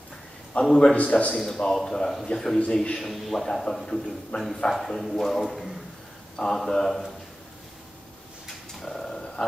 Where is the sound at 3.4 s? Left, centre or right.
Centre.